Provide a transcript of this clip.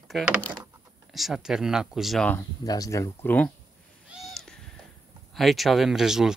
Că s-a terminat cu ziua de azi de lucru. Aici avem rezultatul.